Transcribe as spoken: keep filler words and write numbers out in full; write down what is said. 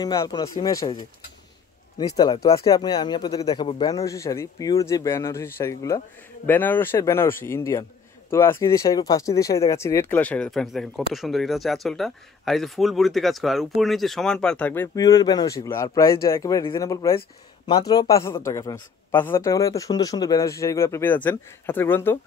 আলপনা সিমের শাড়ি নিচতলায়। তো আজকে আপনি আমি আপনাদেরকে দেখাবো বেনারসি শাড়ি, পিওর যে বেনারসি শাড়িগুলো, বেনারসের বেনারসি ইন্ডিয়ান। তো আজকে যে শাড়িগুলো ফার্স্টে যে শাড়ি দেখাচ্ছি red colour sari friends, দেখেন কত সুন্দর। এটা হচ্ছে আঁচলটা, আর এই যে ফুল বডিতে কাজ করা, আর উপর নিচে সমান পার থাকবে পিওরের বেনারসিগুলো। আর প্রাইসটা একেবারে রিজনেবল প্রাইস, মাত্র পাঁচ হাজার টাকা ফ্রেন্ডস। পাঁচ হাজার টাকা হলে এত সুন্দর সুন্দর বেনারসি শাড়িগুলো আপনি পেয়ে যাচ্ছেন। হাতের গ্রন্থ।